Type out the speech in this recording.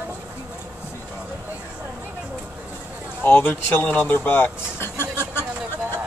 Oh, they're chilling on their backs. They're chilling on their back.